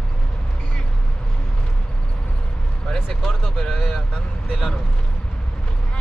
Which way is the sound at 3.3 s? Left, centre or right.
Centre.